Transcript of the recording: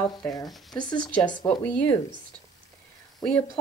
Out there, this is just what we used. We